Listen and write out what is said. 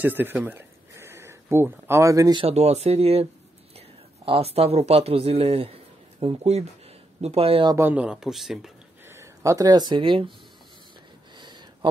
Acestei femele. Bun, a mai venit și a doua serie, a stat vreo 4 zile în cuib, după aia a abandonat, pur și simplu. A treia serie a